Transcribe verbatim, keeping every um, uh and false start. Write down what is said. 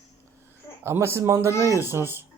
Ama siz mandalina yiyorsunuz.